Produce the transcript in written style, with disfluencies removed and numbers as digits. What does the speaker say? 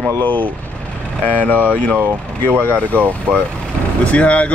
My load and you know, get where I gotta go. But we'll see how it goes.